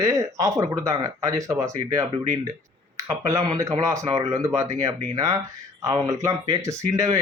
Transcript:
Offer கொடுத்தாங்க, ராஜ்யசபா சீட்டு அப்படி இப்படின்ட்டு. அப்போல்லாம் வந்து கமலஹாசன் அவர்கள் வந்து பார்த்தீங்க அப்படின்னா அவங்களுக்குலாம் பேச்சு சீண்டவே.